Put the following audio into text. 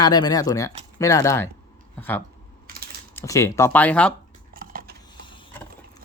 ได้ไหมเนี่ยตัวเนี้ย ไม่น่าได้นะครับ โอเค ต่อไปครับ